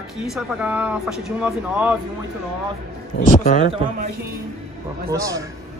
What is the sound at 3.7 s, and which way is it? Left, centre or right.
Speech, right.